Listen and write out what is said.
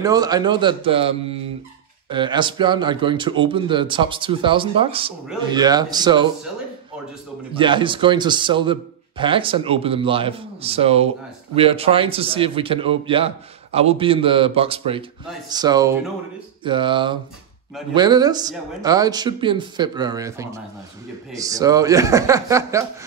I know that Asbjørn are going to open the Topps 2000 box. Oh, really? Yeah. So Is he gonna sell it or just open it? Yeah, he's going to sell the packs and open them live. So Nice. We are trying to see if we can open. Yeah, I will be in the box break. Nice. So Do you know what it is? Not yet. When it is? Yeah, when? It should be in February, I think. Oh, nice, nice. We get paid. So yeah.